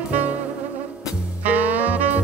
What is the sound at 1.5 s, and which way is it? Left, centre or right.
Music, right.